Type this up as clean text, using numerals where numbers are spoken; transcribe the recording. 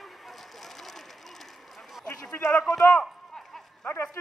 Zsizsi, figyelek oda! Meg lesz.